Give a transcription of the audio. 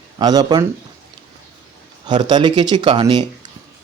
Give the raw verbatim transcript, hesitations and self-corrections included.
आज आपण हरतालिकेची कहाणी.